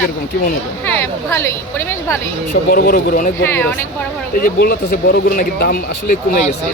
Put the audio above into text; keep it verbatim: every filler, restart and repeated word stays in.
এরকম কি মনে হলো? হ্যাঁ, ভালোই, পরিবেশ ভালোই। সব বড় বড় গরু, অনেক বড় গরু আছে। হ্যাঁ, অনেক বড় বড়। এই যে বললাম বড় গরু নাকি দাম আসলে কমে গেছে।